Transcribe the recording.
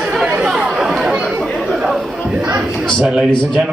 So, ladies and gentlemen.